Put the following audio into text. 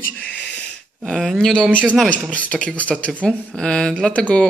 Nie udało mi się znaleźć po prostu takiego statywu, dlatego